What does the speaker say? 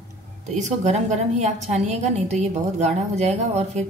तो इसको गरम गरम ही आप छानिएगा, नहीं तो ये बहुत गाढ़ा हो जाएगा और फिर